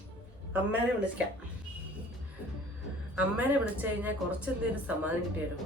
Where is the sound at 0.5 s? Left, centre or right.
Centre.